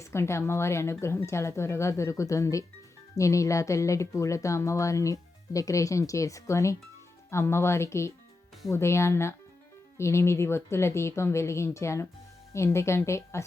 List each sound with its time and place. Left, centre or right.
0.0 s speech: left